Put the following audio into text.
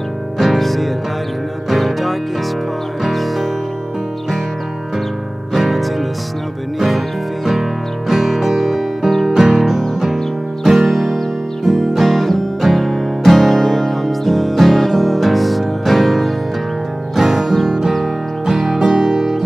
See it lighting up the darkest parts, melting the snow beneath your feet. Here comes the snow.